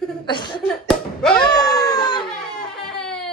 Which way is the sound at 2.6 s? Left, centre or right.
Centre.